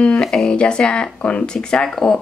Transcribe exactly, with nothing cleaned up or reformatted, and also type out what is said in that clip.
Eh, ya sea con zigzag o